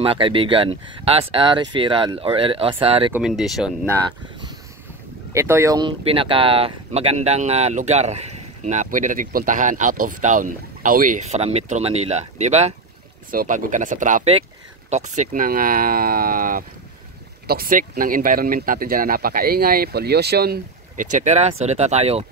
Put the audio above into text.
Mga kaibigan, as a referral or as a recommendation na ito yung pinaka magandang lugar na pwede natin puntahan out of town, away from Metro Manila, di ba? So pagod ka na sa traffic, toxic ng environment natin dyan na napakaingay, pollution, etc. So dito tayo.